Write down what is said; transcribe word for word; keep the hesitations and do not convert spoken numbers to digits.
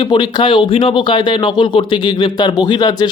পরীক্ষায় অভিনব কায়দায় নকল করতে গিয়ে গ্রেপ্তার বহির্রাজ্যের।